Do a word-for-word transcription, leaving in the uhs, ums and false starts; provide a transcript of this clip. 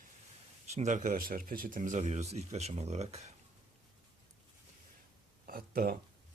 Şimdi arkadaşlar, peçetemizi alıyoruz ilk aşama olarak. Hatta.